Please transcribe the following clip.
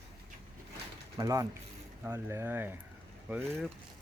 มาร่อน ร่อนเลยปึ๊บ